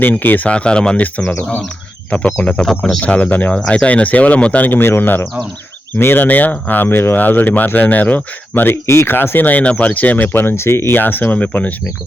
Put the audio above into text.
దీనికి సహకారం అందిస్తున్నారు. తప్పకుండా తప్పకుండా, చాలా ధన్యవాదాలు. అయితే ఆయన సేవల మొత్తానికి మీరు ఉన్నారు. మీరన్నయ్య, మీరు ఆల్రెడీ మాట్లాడినారు. మరి ఈ కాశీనాయన పరిచయం ఎప్పటి నుంచి, ఈ ఆశ్రమం ఎప్పటి నుంచి మీకు?